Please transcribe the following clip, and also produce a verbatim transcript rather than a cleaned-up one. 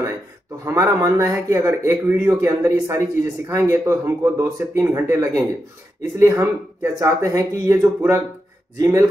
बनाएं। तो हमारा मानना है कि अगर एक वीडियो के अंदर ये सारी चीज़ें सिखाएंगे तो हमको दो से तीन घंटे लगेंगे। इसलिए हम क्या चाहते हैं कि ये जो पूरा जीमेल।